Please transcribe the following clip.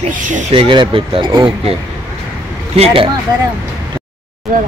शेगड्या पेटतात. Okay, ठीक आहे. गरम.